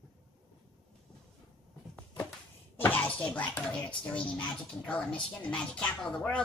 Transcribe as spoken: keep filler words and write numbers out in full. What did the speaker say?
Hey guys, Jay Blackwell here at Stellini Magic in Colon, Michigan, the magic capital of the world.